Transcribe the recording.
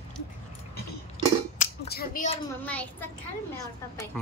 छवि और मम्मा एक साथ खा रहे, मैं और पापा।